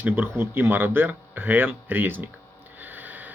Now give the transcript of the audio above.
Брехун і мародер ГН Резнік.